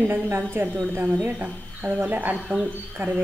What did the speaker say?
ഉണ്ടെങ്കിൽ അത് ചേർത്ത് കൊടുത്താൽ മതി കേട്ടോ. അതുപോലെ അല്പം.